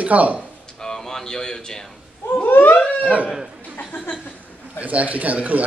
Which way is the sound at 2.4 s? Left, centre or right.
Left.